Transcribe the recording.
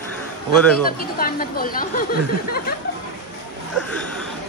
वो देखो। की दुकान मत बोलना।